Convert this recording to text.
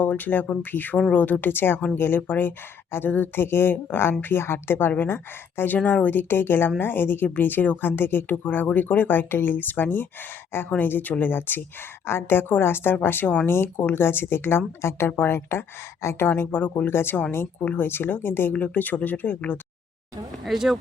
বলছিল এখন ভীষণ রোদ উঠেছে, এখন গেলে পরে এত দূর থেকে আনফি হাঁটতে পারবে না, তাই জন্য আর ওই দিকটাই গেলাম না। এদিকে ব্রিজের ওখান থেকে একটু ঘোরাঘুরি করে কয়েকটা রিলস বানিয়ে এখন এই যে চলে যাচ্ছি। আর দেখো রাস্তার পাশে অনেক কুল গাছ দেখলাম, একটার পর একটা। একটা অনেক বড় কুল গাছে অনেক কুল হয়েছিল, কিন্তু এগুলো একটু ছোট ছোট, এগুলো এই যে।